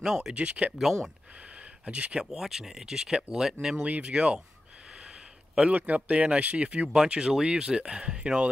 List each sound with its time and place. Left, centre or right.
0.0 s speech: centre
0.3 s speech: right
1.9 s speech: right
2.3 s speech: centre; by 4.4 s right
5.0 s a sound: centre
5.8 s speech: right